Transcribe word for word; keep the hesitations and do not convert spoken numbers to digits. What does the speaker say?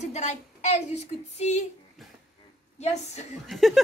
Right, as you could see. Yes.